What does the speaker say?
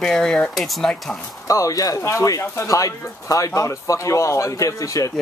Barrier, it's nighttime. Oh yeah, sweet. Hide bonus. Fuck you all. You can't see shit.